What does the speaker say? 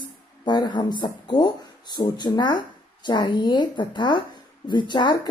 पर हम सबको सोचना चाहिए तथा विचार।